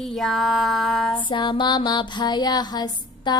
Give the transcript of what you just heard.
सममभयहस्ता।